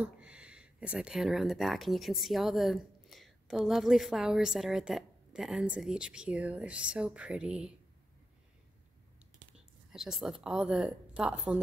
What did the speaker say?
As I pan around the back, and you can see all the lovely flowers that are at the ends of each pew. They're so pretty. I just love all the thoughtfulness.